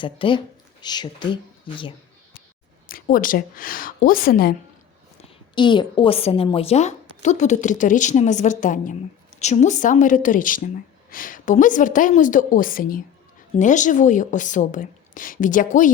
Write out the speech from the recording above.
За те, що ти є. Отже, осене і осене моя тут будуть риторичними звертаннями. Чому саме риторичними? Бо ми звертаємось до осені, неживої особи, від якої